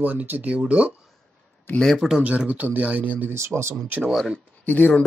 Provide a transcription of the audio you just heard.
నుంచి దేవుడు లేపటం జరుగుతుంది ఆయన యందు విశ్వాసం ఉంచిన వారిని. ఇది రెండు.